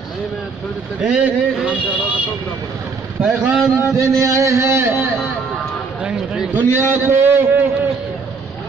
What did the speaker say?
ایک پیغام دینے آئے ہیں دنیا کو۔